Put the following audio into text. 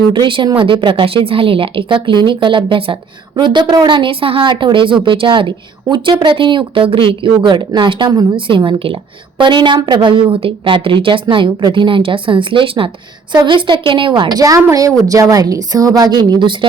न्यूट्रिशनमध्ये प्रकाशित झालेल्या एका क्लिनिकल अभ्यासात वृद्ध प्रौढाने 6 आठवडे झोपेच्या आधी उच्च प्रथिनयुक्त ग्रीक योगर्ट नाश्ता म्हणून सेवन केला. परिणाम प्रभावी होते. रात्रीच्या स्नायू प्रथिनांच्या संश्लेषणात 26 टक्क्याने वाढ, ज्यामुळे ऊर्जा वाढली. सहभागींनी दुसऱ्या